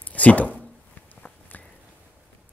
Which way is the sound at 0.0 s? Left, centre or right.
Left.